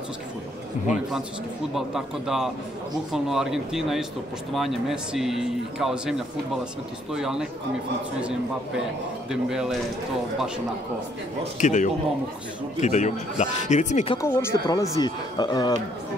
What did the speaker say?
Francuski fudbal. Volim francuski fudbal, tako da bukvalno Argentina isto, poštovanje Messi i kao zemlja fudbala, sve to stoji, ali nekako mi Francuzi, Mbappe, Dembele, to baš onako Kidaju. Po mom ukusu. Kidaju, da. I reci mi, kako uopšte prolazi